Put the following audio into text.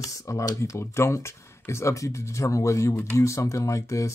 A lot of people don't. It's up to you to determine whether you would use something like this.